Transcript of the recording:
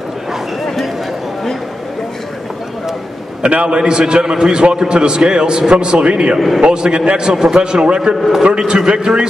And now, ladies and gentlemen, please welcome to the scales from Slovenia, boasting an excellent professional record, 32 victories.